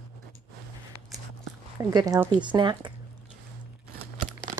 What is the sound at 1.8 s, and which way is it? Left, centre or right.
Speech, centre.